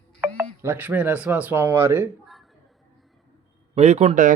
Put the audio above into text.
లక్ష్మీ నరసింహస్వామి వారి వైకుంఠ.